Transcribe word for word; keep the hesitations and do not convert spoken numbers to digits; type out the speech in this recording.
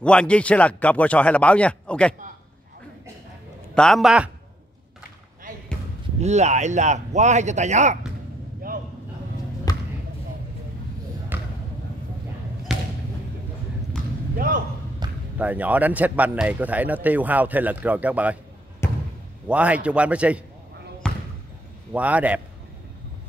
Hoàng Duy sẽ là cọp gọi sò hay là báo nha. Ok. Tám ba. Lại là quá hay cho Tài nhỏ. Tài nhỏ đánh set banh này có thể nó tiêu hao thể lực rồi các bạn ơi. Quá hay cho anh Messi. Quá đẹp.